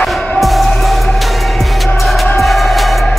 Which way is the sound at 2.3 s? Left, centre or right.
Centre.